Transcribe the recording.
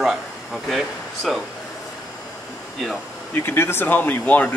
Dryer. Okay, so you know, you can do this at home and you want to do